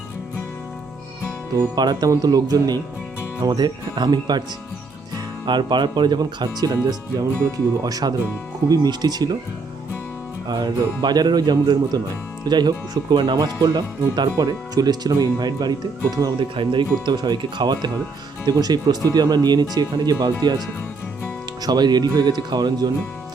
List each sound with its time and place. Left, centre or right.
1.7 s speech: right
2.0 s speech: right
3.4 s speech: right
8.7 s speech: right
10.5 s speech: right
14.3 s speech: right
17.1 s speech: right
18.4 s speech: right
21.6 s speech: right